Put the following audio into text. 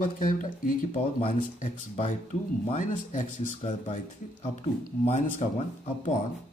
बाद क्या है बेटा, e की power minus x by 2 minus x square by 3 up to minus का 1 अपॉन।